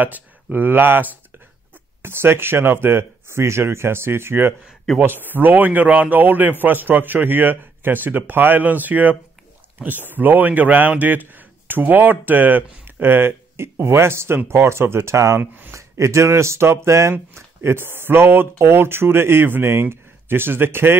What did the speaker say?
Last section of the fissure, you can see it here. It was flowing around all the infrastructure here. You can see the pylons here. It's flowing around it toward the western part of the town. It didn't stop then. It flowed all through the evening. This is the